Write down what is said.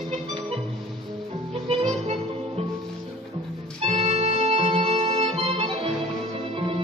(no speech)